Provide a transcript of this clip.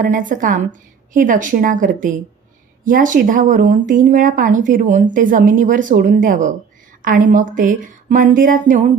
करण्याचं काम ही दक्षिणा करते. या शिधावरून 3 वेळा पाणी फिरवून ते जमिनीवर सोडून द्यावं आणि मग ते मंदिरात नेऊन.